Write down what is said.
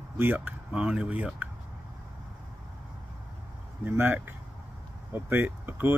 Wiyak, Maoniwieyak. Nimak, Ope.